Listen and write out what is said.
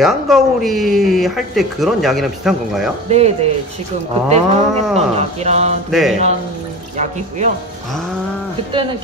대한가오리 할 때 그런 약이랑 비슷한 건가요? 네네, 지금 그때 사용했던 약이랑 동일한 약이고요. 그때는.